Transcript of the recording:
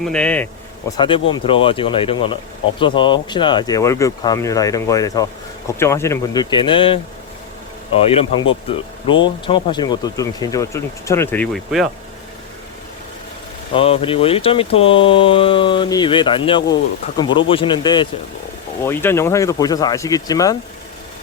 때문에 뭐 4대 보험 들어가지거나 이런 건 없어서 혹시나 이제 월급 가압류나 이런 거에 대해서 걱정하시는 분들께는 이런 방법으로 창업하시는 것도 좀 개인적으로 좀 추천을 드리고 있고요. 그리고 1.2톤이 왜 낫냐고 가끔 물어보시는데 이전 영상에도 보셔서 아시겠지만